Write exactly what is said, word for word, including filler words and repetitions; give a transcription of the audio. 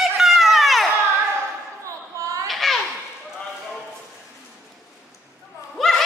What?